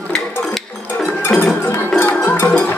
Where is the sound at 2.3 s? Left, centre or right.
Left.